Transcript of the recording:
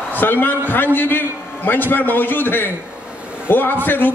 सलमान खान जी भी मंच पर मौजूद है, वो आपसे।